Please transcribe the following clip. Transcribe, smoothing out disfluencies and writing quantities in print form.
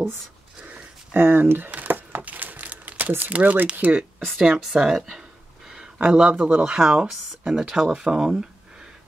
And this really cute stamp set. I love the little house and the telephone.